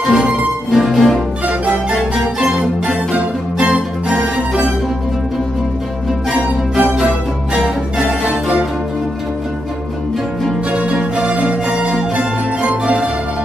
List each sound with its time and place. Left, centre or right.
0.0 s music: centre
1.5 s music: right
3.1 s music: centre
6.3 s music: centre
10.7 s music: right